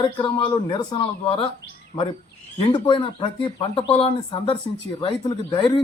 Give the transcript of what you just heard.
కార్యక్రమాలు, నిరసనల ద్వారా మరి ఎండిపోయిన ప్రతి పంట పొలాన్ని సందర్శించి రైతులకు ధైర్యం.